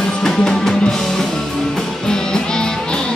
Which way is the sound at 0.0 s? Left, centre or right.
Centre.